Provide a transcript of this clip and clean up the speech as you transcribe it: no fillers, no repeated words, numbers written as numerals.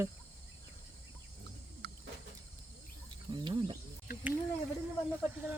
ഒന്നും വേണ്ട. നിങ്ങൾ എവിടെ നിന്ന് വന്ന പട്ടികളാണ്?